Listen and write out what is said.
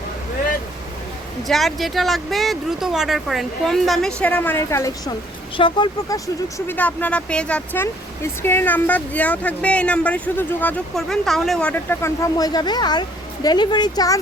যার যেটা লাগবে দ্রুত অর্ডার করেন। কম দামে সেরা মানের কালেকশন, সকল প্রকার সুযোগ সুবিধা আপনারা পেয়ে যাচ্ছেন। স্ক্রিনে নাম্বার দেওয়া থাকবে, এই নাম্বারে শুধু যোগাযোগ করবেন, তাহলে অর্ডারটা কনফার্ম হয়ে যাবে। আর ডেলিভারি চার্জ।